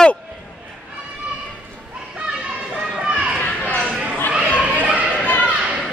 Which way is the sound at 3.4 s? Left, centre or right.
Left.